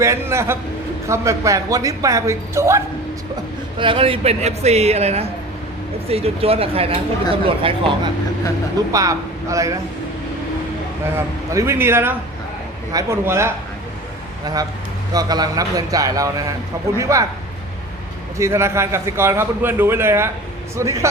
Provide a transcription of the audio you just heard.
นต์นะครับคำแปลกๆ วันนี้แปลกอีกจวด แสดงว่านี่เป็น FC อะไรนะ FC จวดๆอะใครนะที่เป็นตำรวจขายของอะ มือปราบอะไรนะ นะครับ ตอนนี้วิ่งหนีแล้วเนาะ หายปวดหัวแล้ว นะครับ ก็กำลังนับเงินจ่ายเรานะฮะขอบคุณพี่มาก บัญชีธนาคารกสิกรครับเพื่อนๆดูไว้เลยฮะสวัสดีครับ